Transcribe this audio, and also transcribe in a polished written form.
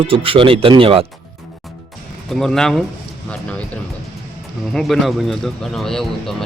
ચૂકશો નહીં. ધન્યવાદ. તમારું નામ શું? મારું નામ વિક્રમભાઈ. હું બનાવ બન્યો હતો? બનાવ એવું તો.